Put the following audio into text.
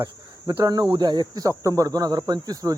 मित्रांनो, उद्या 31 ऑक्टोबर 2025 रोजी.